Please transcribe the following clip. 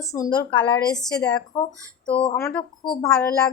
সুন্দর কালার এসছে দেখো। তো আমার তো খুব ভালো।